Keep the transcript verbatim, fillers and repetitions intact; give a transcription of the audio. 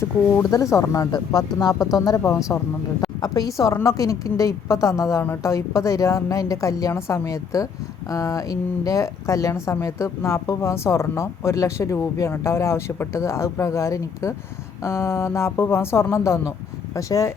കൂടുതൽ സ്വർണ്ണമുണ്ട്, പത്ത് നാൽപ്പത്തൊന്നര പവൻ സ്വർണ്ണമുണ്ട് കേട്ടോ. അപ്പോൾ ഈ സ്വർണ്ണമൊക്കെ എനിക്ക് എന്റെ ഇപ്പം തന്നതാണ് കേട്ടോ. ഇപ്പം തരിക പറഞ്ഞാൽ എന്റെ കല്യാണ സമയത്ത്, എന്റെ കല്യാണ സമയത്ത് നാൽപ്പത് പവൻ സ്വർണ്ണം ഒരു ലക്ഷം രൂപയാണ് കേട്ടോ അവരാവശ്യപ്പെട്ടത്. അത് പ്രകാരം എനിക്ക് നാൽപ്പത് പവൻ സ്വർണം തന്നു. പക്ഷേ.